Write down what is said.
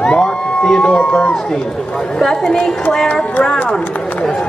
Mark Theodore Bernstein. Bethany Claire Brown.